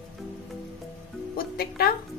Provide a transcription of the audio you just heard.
প্রত্যেকটা।